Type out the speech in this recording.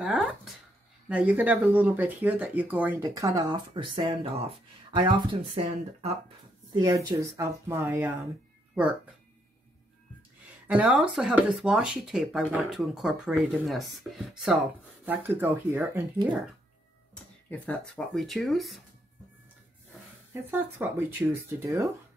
That. Now you're going to have a little bit here that you're going to cut off or sand off. I often sand up the edges of my work. And I also have this washi tape I want to incorporate in this. So that could go here and here, if that's what we choose. If that's what we choose to do.